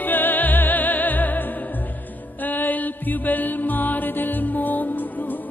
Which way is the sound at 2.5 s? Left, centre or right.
Left.